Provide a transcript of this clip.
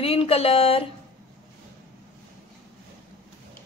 Green color.